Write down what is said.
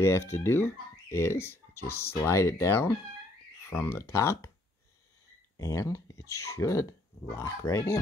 You have to do is just slide it down from the top and it should lock right in.